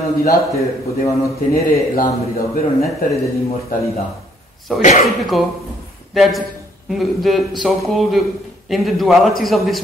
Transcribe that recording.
Di latte potevano ottenere l'amrita, ovvero il nettare dell'immortalità. So it's typical that the so-called in the dualities of this